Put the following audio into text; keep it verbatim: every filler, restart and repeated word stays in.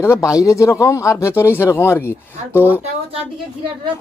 এটা তো বাইরে যেরকম আর ভেতরেই সেরকম আর কি। তো চারদিকে ঘিরা।